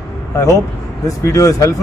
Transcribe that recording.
I hope this video is helpful.